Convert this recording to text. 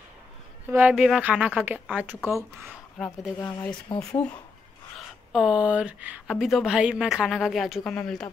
तो भाई अभी मैं खाना खा के आ चुका हूँ और आप देखो हमारे स्मोफू। और अभी तो भाई मैं खाना खा के आ चुका, मैं मिलता।